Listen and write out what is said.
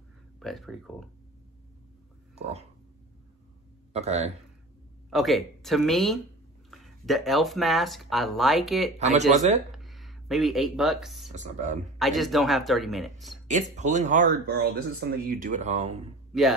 But it's pretty cool. Girl. Okay. Okay, to me, the elf mask, I like it. How much was it? Maybe $8. That's not bad. I just don't have 30 minutes. It's pulling hard, girl. This is something you do at home. Yeah.